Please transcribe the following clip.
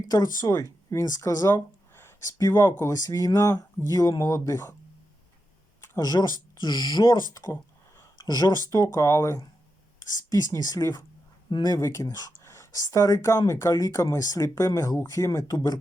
Віктор Цой, він сказав, співав колись: "Війна — діло молодих". Жорстко, жорстоко, але з пісні слів не викинеш. Стариками, каліками, сліпими, глухими, туберкульозами.